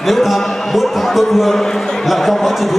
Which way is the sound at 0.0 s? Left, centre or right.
Centre.